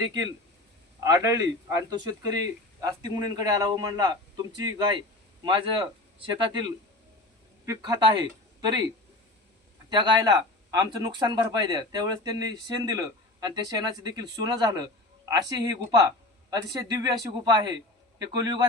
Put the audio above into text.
देखील आढळली आणि तो शेतकरी आस्तिक मुनींकडे आला व म्हणला, तुमची गाय माझ्या शेतातील पीक खात आहे, तरी त्या गायला आमचं नुकसान भरपाई द्या. त्यावेळेस त्यांनी शेण दिलं आणि त्या शेणाचे देखील सोनं झालं. अशी ही गुफा अतिशय दिव्य अशी गुफा आहे. हे कलियुगात.